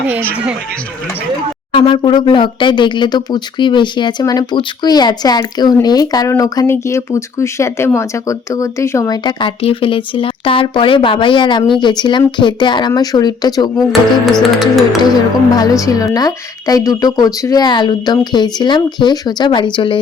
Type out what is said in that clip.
নিয়েছে। আমার পুরো ব্লগটাই দেখলে তো পুচকুই বেশি আছে, মানে পুচকুই আছে আর কেউ নেই, কারণ ওখানে গিয়ে পুচকুর সাথে মজা করতে করতে সময়টা কাটিয়ে ফেলেছিলাম। তারপরে বাবাই আর আমি গেছিলাম খেতে, আর আমার শরীরটা চোখ মুখ দেখেই বুঝতে পারছো শরীরটা সেরকম ভালো ছিল না, তাই দুটো কচুরি আর আলুর দম খেয়েছিলাম, খেয়ে সোজা বাড়ি চলে।